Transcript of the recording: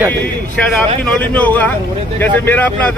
शायद आपकी नॉलेज में होगा, जैसे मेरा अपना।